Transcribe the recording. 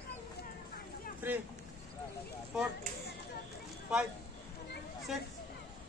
3, 4, 5, 6.